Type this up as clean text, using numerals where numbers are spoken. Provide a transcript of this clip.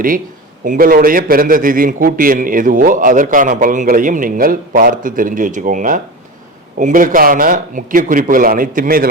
உங்களுடைய பிறந்த தேதியின் கூட்டு எண் எதுவோ அதற்கான பலன்களையும் நீங்கள் பார்த்து தெரிஞ்சு வச்சுக்கோங்க. உங்களுக்கான முக்கிய குறிப்புகள் அனைத்துமே இதில்.